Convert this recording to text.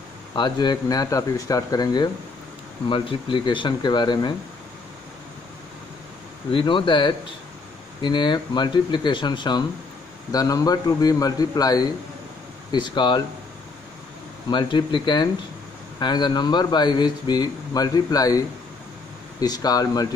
आज जो एक नया टॉपिक स्टार्ट करेंगे मल्टीप्लिकेशन के बारे में। We know that in a multiplication sum the number to be multiply is called multiplicand and the number by which we multiply is called.